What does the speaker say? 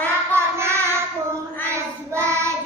Khalaqnakum azwaja.